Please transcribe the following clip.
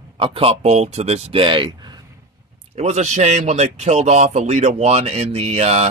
A couple to this day. It was a shame when they killed off Elita 1 in the